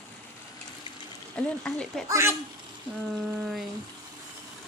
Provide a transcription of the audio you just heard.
លឿនអះលិពាក់ទៅអើយ។